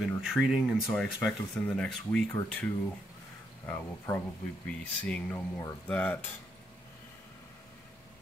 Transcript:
Been retreating, and so I expect within the next week or two we'll probably be seeing no more of that.